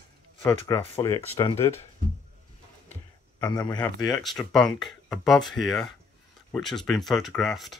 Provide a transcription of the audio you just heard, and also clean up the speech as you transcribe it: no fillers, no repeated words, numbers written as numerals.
Photograph fully extended. And then we have the extra bunk above here, which has been photographed.